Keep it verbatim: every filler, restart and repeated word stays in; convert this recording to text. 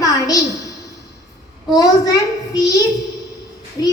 Bodies. Ocean, seas.